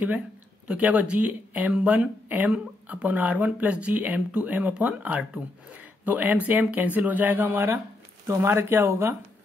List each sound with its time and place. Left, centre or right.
0.7 s speech: centre